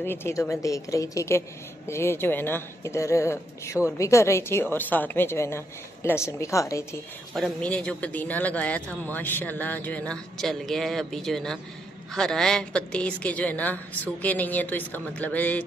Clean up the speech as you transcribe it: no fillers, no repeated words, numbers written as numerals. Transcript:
भी थी तो मैं देख रही थी कि ये जो है ना इधर शोर भी कर रही थी और साथ में जो है ना लहसुन भी खा रही थी। और अम्मी ने जो पुदीना लगाया था माशाल्लाह जो है ना चल गया है। अभी जो है ना हरा है, पत्ते इसके जो है ना सूखे नहीं है, तो इसका मतलब है।